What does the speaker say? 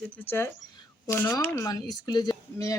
যেতে চায়, কোনো মানে স্কুলে যে মেয়ে।